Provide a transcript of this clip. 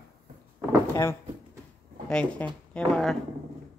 Come. Thank you. Come on.